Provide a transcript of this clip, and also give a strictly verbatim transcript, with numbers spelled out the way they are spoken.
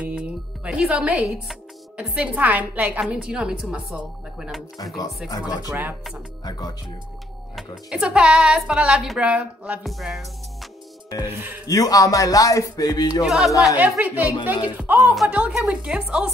Like, he's our mate. At the same time, like I'm into, you know, I'm into muscle. Like when I'm having sex, I got, I I want to grab some. I got you. I got you. It's a pass, but I love you, bro. I love you, bro. And you are my life, baby. You're my You are my life. everything. Thank you. Oh, Fadil came with gifts also.